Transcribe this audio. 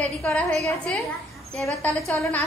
Ready করা হয়ে গেছে, এবার তাহলে চলো।